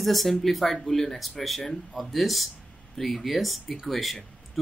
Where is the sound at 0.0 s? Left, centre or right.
Centre.